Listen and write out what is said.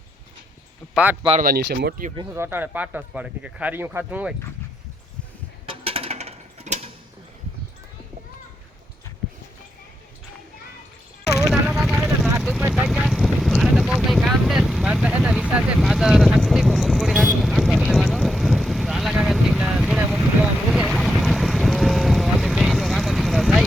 પાટ પાડવાની છે. મોટી ભીંસું તો અટાણે પાટ જ પાડે, કે ખારીયું ખાધું હોય. હું નાનો કાકા હે ને માથું પર થઈ ગયા. મારે તો બહુ કંઈ કામ ને, મારે તો હે ને વિચાર છે ફાધર હાટું નહીં પણ મગફળી હાટું કાકો લેવાનો. તો આલા કાકા ઝીણા મોટું લેવાનું છે, તો અમે બે જો કાકો દીકરો જાય.